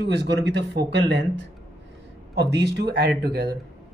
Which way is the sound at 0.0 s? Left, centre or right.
Right.